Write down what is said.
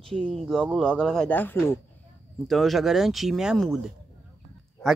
E logo logo ela vai dar flor. Então eu já garanti minha muda.